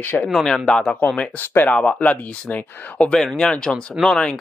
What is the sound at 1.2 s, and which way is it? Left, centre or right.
Speech, left.